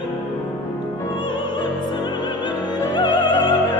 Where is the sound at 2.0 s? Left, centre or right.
Centre.